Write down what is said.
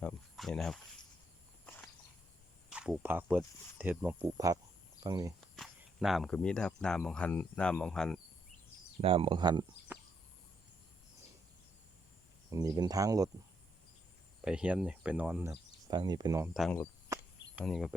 ครับนี่นะครับ ปลูกผักเปิดเทศมาปลูกผักฝั่งนี้ น้ำก็มีนะครับน้ำบางหันน้ำบางหัน น้ำบางหัน อันนี้เป็นทางรถ ไปเฮียนนี่ไปนอนนะครับทางนี้ไปนอนทางรถ ทางนี้ก็